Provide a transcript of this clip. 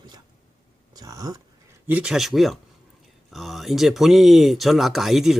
자, 이렇게 하시고요. 이제 본인이, 저는 아까 아이디를